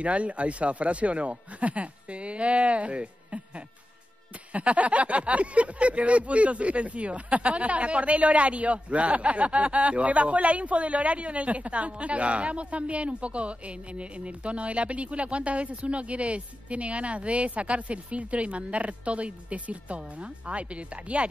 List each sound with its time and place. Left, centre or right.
0.0 s speech: right
4.5 s speech: right